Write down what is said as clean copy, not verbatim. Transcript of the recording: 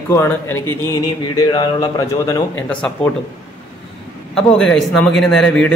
ആണ് എനിക്ക് ഇനിയും വീഡിയോ ഇടാനുള്ള പ്രചോദനവും എന്റെ സപ്പോർട്ടും. അപ്പോൾ ഓക്കെ ഗൈസ്, നമുക്കിനി നേരെ വീഡിയോ.